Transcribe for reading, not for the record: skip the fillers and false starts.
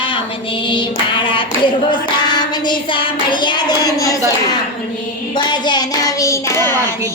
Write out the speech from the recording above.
રામની માળા ફેરવો સામની, સામળિયા ઘન શ્યામની, ભજન વિનાની.